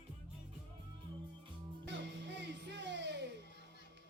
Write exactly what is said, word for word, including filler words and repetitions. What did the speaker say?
A C.